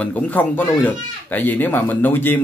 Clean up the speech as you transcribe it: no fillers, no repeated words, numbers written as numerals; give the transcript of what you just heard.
Mình cũng không có nuôi được. Tại vì nếu mà mình nuôi chim.